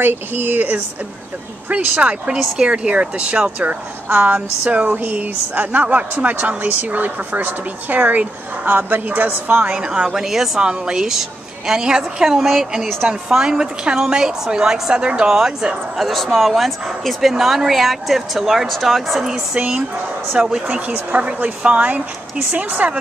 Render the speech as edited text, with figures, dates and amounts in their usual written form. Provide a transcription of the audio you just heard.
He is pretty shy, pretty scared here at the shelter. So he's not walked too much on leash. He really prefers to be carried, but he does fine when he is on leash. And he has a kennelmate, and he's done fine with the kennelmate, so he likes other dogs, other small ones. He's been non-reactive to large dogs that he's seen, so we think he's perfectly fine. He seems to have a